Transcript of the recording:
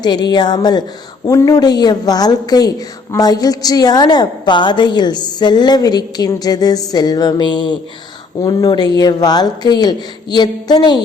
தெரியாமல் உன்னுடைய வாழ்க்கை மகிழ்ச்சியான பாதையில் செல்லவிருக்கின்றது செல்வமே. உன்னுடைய வாழ்க்கையில் எத்தனை